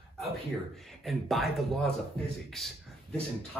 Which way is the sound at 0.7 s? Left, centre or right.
Centre.